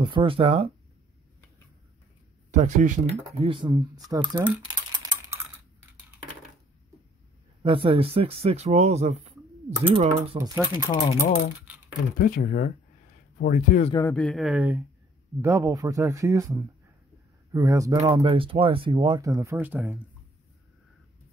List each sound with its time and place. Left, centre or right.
0.0 s speech: right
2.5 s speech: right
5.0 s typing: centre
7.6 s speech: right
10.3 s speech: centre
12.2 s speech: left
14.1 s speech: centre